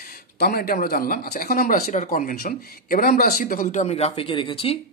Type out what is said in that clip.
তো আমরা এটা আমরা জানলাম। আচ্ছা, এখন আমরা আসি এটার কনভেনশন। এবার আমরা আসি, দেখো দুটো আমি গ্রাফ এঁকে রেখেছি।